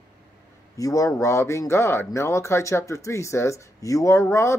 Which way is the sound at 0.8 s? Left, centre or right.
Left.